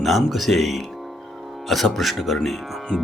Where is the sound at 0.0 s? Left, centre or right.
Centre.